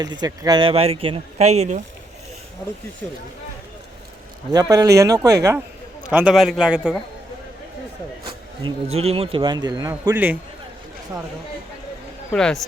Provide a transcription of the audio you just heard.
तिच्या काळ्या बारीक आहे ना. काय गेली हो? 3800 रुपये. व्यापाऱ्याला हे नको आहे का? कांदा बारीक लागतो का? जुडी मोठी बांधेल ना. कुठली? कुठं?